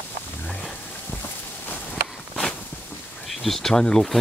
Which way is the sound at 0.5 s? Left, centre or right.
Left.